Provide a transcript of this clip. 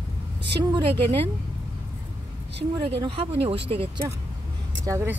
식물에게는 화분이 옷이 되겠죠. 자, 그래서.